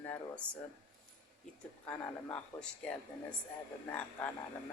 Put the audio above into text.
Olsun. YouTube kanalıma hoş geldiniz. Evime, kanalıma.